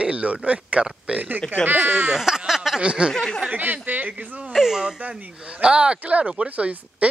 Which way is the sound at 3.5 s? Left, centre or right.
Right.